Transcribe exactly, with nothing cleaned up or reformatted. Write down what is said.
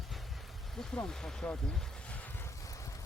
Bu Turan Paşadır.